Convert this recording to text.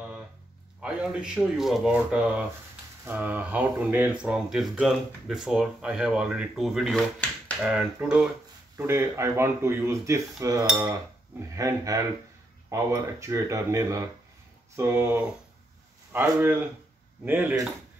I already show you about how to nail from this gun before. I have already two video, and today I want to use this handheld power actuator nailer. So I will nail it.